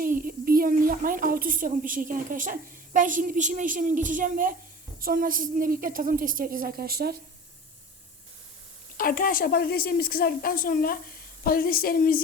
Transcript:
Bir yanını yapmayın, alt üst yapın pişirirken arkadaşlar. Ben şimdi pişirme işlemini geçeceğim ve sonra sizinle birlikte tadım testi yapacağız arkadaşlar. Arkadaşlar, patateslerimiz kızardıktan sonra patateslerimizi